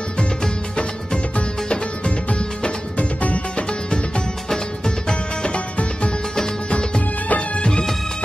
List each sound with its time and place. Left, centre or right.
0.7 s music: left
4.5 s music: centre
7.2 s music of bollywood: left